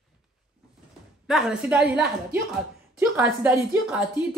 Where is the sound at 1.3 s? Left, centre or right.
Centre.